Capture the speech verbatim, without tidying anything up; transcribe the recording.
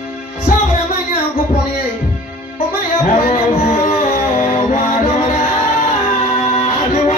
Sabra ma Nyankopɔn yɛ ɔma yɛ bɔ ne mu.